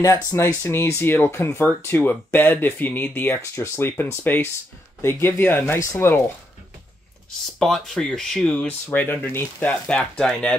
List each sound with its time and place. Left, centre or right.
0.0 s speech: left
0.7 s speech: left
7.5 s speech: centre
8.6 s speech: left